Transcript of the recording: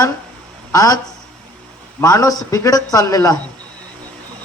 आज माणूस बिघडत चाललेला आहे.